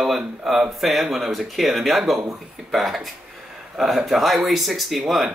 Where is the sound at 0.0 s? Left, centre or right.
Centre.